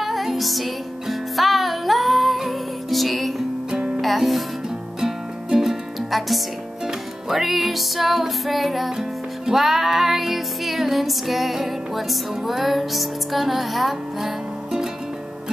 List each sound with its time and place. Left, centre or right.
0.0 s music: centre
4.0 s speech: centre
5.0 s music: centre